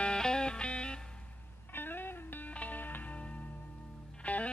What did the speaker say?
(no speech)